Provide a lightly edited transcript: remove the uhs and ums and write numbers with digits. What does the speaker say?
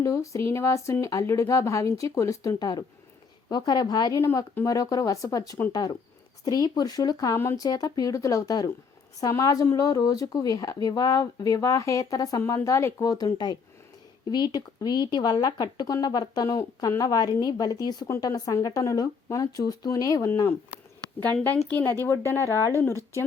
శ్రీనివాసుని అల్లుడిగా భావించి కొలుస్తుంటారు. ఒకరి భార్యను మరొకరు వశపరుచుకుంటారు. స్త్రీ పురుషులు కామం చేత పీడితులవుతారు. సమాజంలో రోజుకు వివాహేతర సంబంధాలు ఎక్కువవుతుంటాయి. వీటి వల్ల కట్టుకున్న భర్తను కన్న వారిని బలి తీసుకుంటున్న సంఘటనలు మనం చూస్తూనే ఉన్నాం. గండకి నది ఒడ్డున రాళ్ళు నృత్యం.